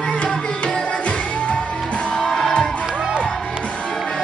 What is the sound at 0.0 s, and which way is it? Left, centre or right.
Tabla, left.